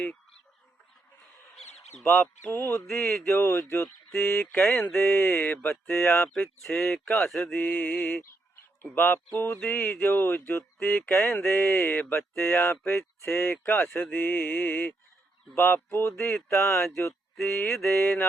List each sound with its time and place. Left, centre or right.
1.5 s a sound: centre
2.5 s speech: left
2.8 s speech: centre
3.2 s speech: left
3.8 s speech: centre
5.3 s speech: left
5.8 s speech: centre
8.8 s speech: left
9.6 s speech: centre
10.8 s speech: centre
15.5 s speech: left
16.5 s speech: centre